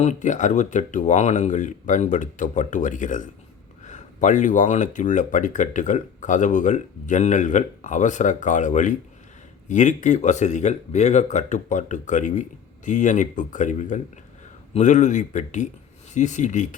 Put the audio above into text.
268 வாகனங்களில் பயன்படுத்தப்பட்டு வருகிறது. பள்ளி வாகனத்திலுள்ள படிக்கட்டுகள், கதவுகள், ஜன்னல்கள், அவசர கால வழி, இருக்கை வசதிகள், வேக கட்டுப்பாட்டு கருவி, தீயணைப்பு கருவிகள், முதலுதவி பெட்டி, சிசிடி.